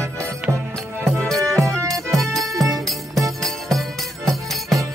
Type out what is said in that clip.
(no speech)